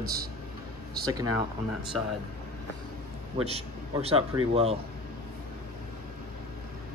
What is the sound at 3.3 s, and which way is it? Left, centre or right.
Speech, centre.